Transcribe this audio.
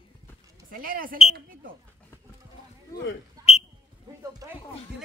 Acelera, acelera, Pito.